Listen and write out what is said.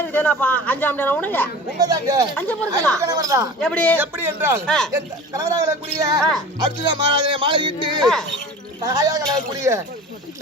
என்னப்பா அஞ்சாம் நேரம் உனக்கு? உண்மைதாங்க. அஞ்சு புருஷனா? ஐந்து கணவர் தான். எப்படி? எப்படி என்றால், என் கணவராக கூடிய அர்ஜுன மகாராஜனை மாலையிட்டு தாயாக கூடிய.